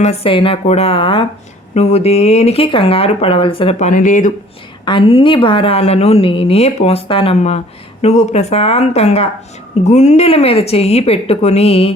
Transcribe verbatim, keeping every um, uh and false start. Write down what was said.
సమస్య అయినా కూడా నువ్వు దేనికి కంగారు పడవలసిన పని లేదు. అన్ని భారాలను నేనే పోస్తానమ్మా. నువ్వు ప్రశాంతంగా గుండెల మీద చెయ్యి పెట్టుకుని.